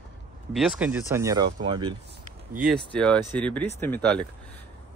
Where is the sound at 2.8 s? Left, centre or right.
Centre.